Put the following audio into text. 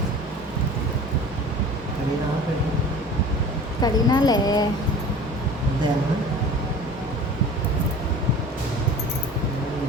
కడిగినావా? కడిగినాలే. అంతేనా?